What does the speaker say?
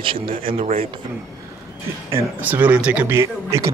In the rape and civilians, it could be.